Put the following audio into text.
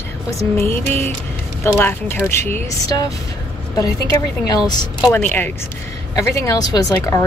Was maybe the Laughing Cow cheese stuff, but I think everything else, oh, and the eggs. Everything else was like already.